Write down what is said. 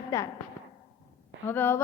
હવે.